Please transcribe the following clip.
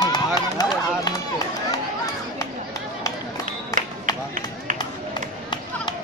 6 నుంచి.